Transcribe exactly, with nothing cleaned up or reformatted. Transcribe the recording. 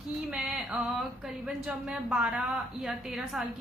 थी मैं करीबन जब मैं बारह या तेरह साल की।